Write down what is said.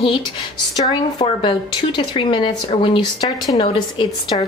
Heat, stirring for about 2 to 3 minutes, or when you start to notice it starts